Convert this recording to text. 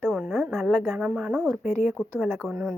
ஒன்று நல்ல கனமான ஒரு பெரிய குத்து விளக்கு ஒன்று வந்து.